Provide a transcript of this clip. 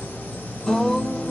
Oh.